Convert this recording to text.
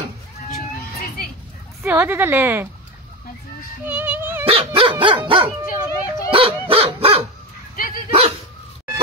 ཙི་འོ་དེ་ད་ལེ།